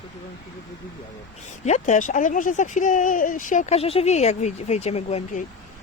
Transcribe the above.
Spodziewałem się, że będzie wiało. Ja też, ale może za chwilę się okaże, że wieje, jak wejdziemy głębiej.